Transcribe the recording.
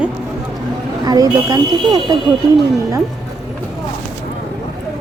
আর এই দোকান থেকে একটা ঘটি নিয়ে নিলাম।